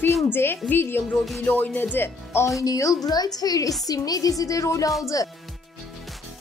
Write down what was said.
Filmde William rolüyle oynadı. Aynı yıl Bright Hair isimli dizide rol aldı.